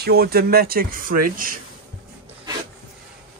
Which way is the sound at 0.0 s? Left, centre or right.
Right.